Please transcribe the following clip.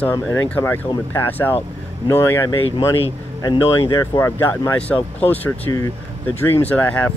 Some and then come back home and pass out, knowing I made money and knowing therefore I've gotten myself closer to the dreams that I have.